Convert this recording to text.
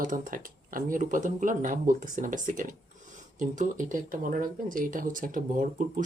উপাদান থাকে। আমি এর উপাদানগুলোর নাম বলতেছি না বেসিক্যালি, কিন্তু এটা একটা মনে রাখবেন যে এটা হচ্ছে একটা ভরপুর।